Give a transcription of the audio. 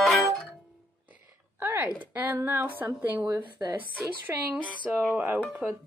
Alright, and now something with the C strings, so I will put